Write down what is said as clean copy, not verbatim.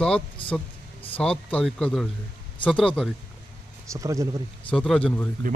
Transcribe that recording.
7 तारीख का दर्ज है, 17 तारीख, 17 जनवरी। 17 जनवरी।